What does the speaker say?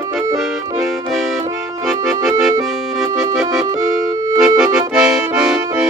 (no speech)